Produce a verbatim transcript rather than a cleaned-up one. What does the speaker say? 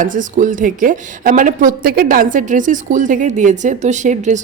ডান্সের স্কুল থেকে, মানে প্রত্যেকের ডান্সের ড্রেসই স্কুল থেকে দিয়েছে, তো সেই ড্রেস।